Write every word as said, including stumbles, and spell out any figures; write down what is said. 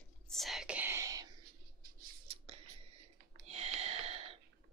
It's okay. Yeah.